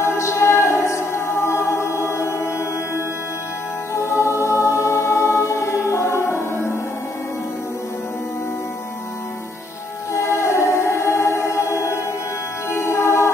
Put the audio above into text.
Francesco.